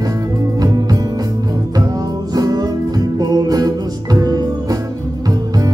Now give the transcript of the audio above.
1,000 people in the street.